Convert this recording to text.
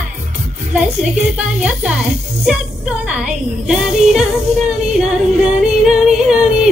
咱是个拜明仔，接过来，哒哩啦哒哩啦哒哩啦哩啦哩。